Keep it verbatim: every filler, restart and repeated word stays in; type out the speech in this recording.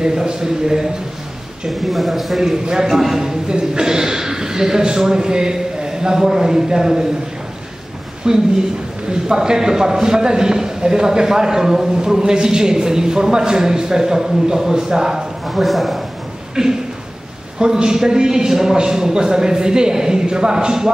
Trasferire, cioè prima trasferire, poi abbattere evidentemente le persone che eh, lavorano all'interno del mercato. Quindi il pacchetto partiva da lì e aveva a che fare con un, un'esigenza di informazione rispetto appunto a questa, a questa parte. Con i cittadini ci eravamo lasciati con questa mezza idea di ritrovarci qua.